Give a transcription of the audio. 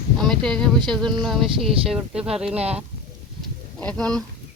আমি টাকা পয়সার জন্য আমি চিকিৎসা করতে পারি না এখন।